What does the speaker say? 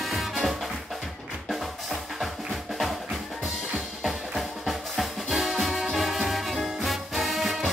(no speech)